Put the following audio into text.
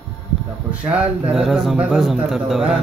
د خوشال د رزم بزم تر دوران.